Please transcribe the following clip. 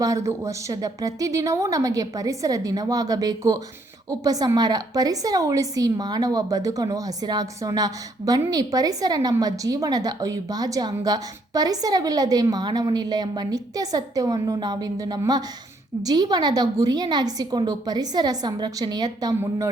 ವರ್ಷದ ಪ್ರತಿದಿನವೂ ನಮಗೆ ಪರಿಸರ ದಿನವಾಗಬೇಕು. ಉಪಸಂಹಾರ: ಪರಿಸರ ಉಳಿಸಿ ಮಾನವ ಬದುಕನ್ನು ಹಸಿರಾಗಿಸೋಣ ಬನ್ನಿ. ಪರಿಸರ ನಮ್ಮ ಜೀವನದ ಅವಿಭಾಜ್ಯ ಅಂಗ. ಪರಿಸರವಿಲ್ಲದೆ ಮಾನವನಿಲ್ಲ ಎಂಬ ನಿತ್ಯ ಸತ್ಯವನ್ನು ನಾವಿಂದು ನಮ್ಮ ಜೀವನದ ಗುರಿಯನ್ನಾಗಿಸಿಕೊಂಡು ಪರಿಸರ ಸಂರಕ್ಷಣೆಯತ್ತ ಮುನ್ನಡೆ.